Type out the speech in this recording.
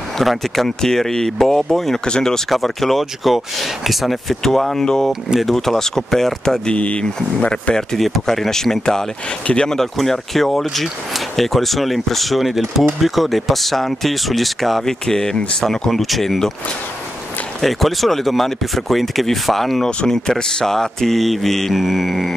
Durante i cantieri Bobo, in occasione dello scavo archeologico che stanno effettuando è dovuto alla scoperta di reperti di epoca rinascimentale. Chiediamo ad alcuni archeologi quali sono le impressioni del pubblico, dei passanti sugli scavi che stanno conducendo. Quali sono le domande più frequenti che vi fanno? Sono interessati? Vi